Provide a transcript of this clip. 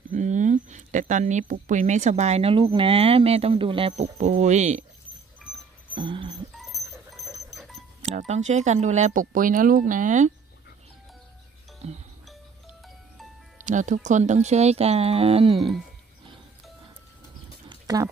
แต่ตอนนี้ปุกปุยไม่สบายนะลูกนะ แม่ต้องดูแลปุกปุย เราต้องช่วยกันดูแลปุกปุยนะลูกนะ เราทุกคนต้องช่วยกัน กลับ